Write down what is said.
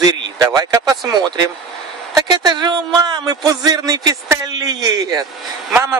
Давай-ка посмотрим. Так это же у мамы пузырный пистолет. Мама.